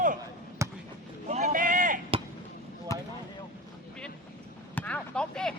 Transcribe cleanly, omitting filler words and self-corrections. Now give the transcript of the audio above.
แม่ สวย เอาตบดิ